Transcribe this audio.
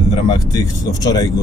W ramach tych, co wczoraj go